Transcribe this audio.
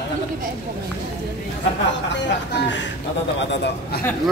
Pak Toto, Pak Toto.